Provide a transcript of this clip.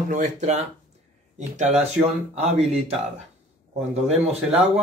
Nuestra instalación habilitada. Cuando demos el agua,